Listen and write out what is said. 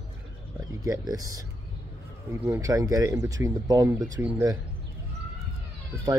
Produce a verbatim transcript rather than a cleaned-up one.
That you get this. I'm going to try and get it in between the bond between the, the fibre.